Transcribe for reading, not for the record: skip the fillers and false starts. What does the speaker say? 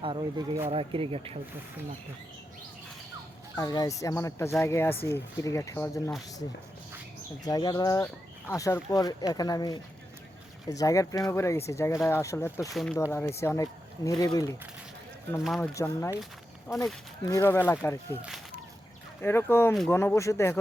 আর ওইদিকে ওরা ক্রিকেট খেলতেছে মাঠে। আর গাইস, এমন একটা জায়গায় আছি, ক্রিকেট খেলার জন্য আসছি। জায়গাটা আসার পর এখানে আমি এই জায়গার প্রেমে পড়ে গেছি। জায়গাটা আসলে এত সুন্দর আর হচ্ছে অনেক নিরিবিলি, কোনো মানুষজন নাই, অনেক নীরব এলাকা আর কি। এরকম ঘনবসতি এখন।